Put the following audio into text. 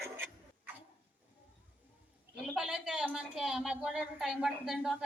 ఉల్లిపాయలు అయితే మనకి మగ్గడానికి టైం పడుతుందండి. ఒక